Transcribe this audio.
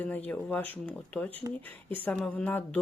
Є у вашому оточенні, і саме вона.